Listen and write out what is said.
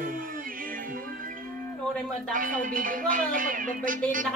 Ore mo dak Saudi di ko mga magbe-birthday na.